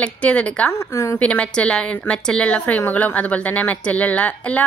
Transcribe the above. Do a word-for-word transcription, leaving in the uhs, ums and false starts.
Select ചെയ്തെടുക്കാം. പിന്നെ metal മെറ്റലിലുള്ള ഫ്രെയിമുകളും അതുപോലെ തന്നെ മെറ്റലിലുള്ള എല്ലാ.